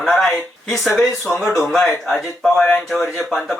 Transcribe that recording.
होणार आहेत. ही सगळी सोंग ढोंग आहेत. अजित पवार यांच्यावर जे पंतप्रधान